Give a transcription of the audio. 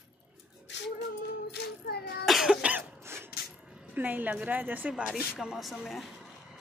पूरा मौसम खराब हो गया। नहीं लग रहा है जैसे बारिश का मौसम है।